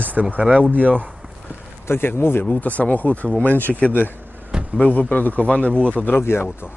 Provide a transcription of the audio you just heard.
System Car Audio. Tak jak mówię, był to samochód w momencie, kiedy był wyprodukowany, było to drogie auto.